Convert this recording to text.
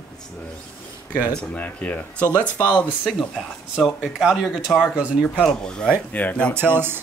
It's the pencil neck, yeah. So let's follow the signal path. So out of your guitar, it goes into your pedal board, right? Yeah. Now tell us.